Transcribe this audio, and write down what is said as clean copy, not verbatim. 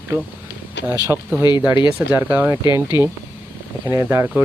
একটু শক্ত হয়েই দাঁড়িয়েছে, যার কারণে ট্রেনটি এখানে দাঁড়।